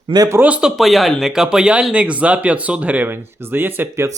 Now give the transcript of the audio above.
Не просто паяльник, а паяльник за 500 гривень. Здається, 500.